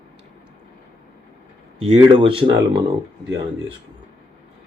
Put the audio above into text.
7 వచనాలు మనం ధ్యానం చేసుకున్నాం.